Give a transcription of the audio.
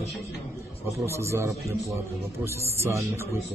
Вопросы заработной платы, вопросы социальных выплат.